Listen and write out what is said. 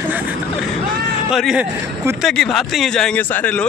और ये कुत्ते की भांति ही जाएंगे सारे लोग।